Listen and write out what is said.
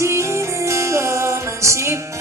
당신으로만.